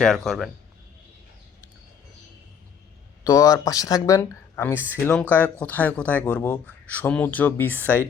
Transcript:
Share করবেন। তো আর পাশে থাকবেন। আমি শ্রীলঙ্কায় কোথায় কোথায় ঘুরবো, সমুদ্র, বিচ সাইড।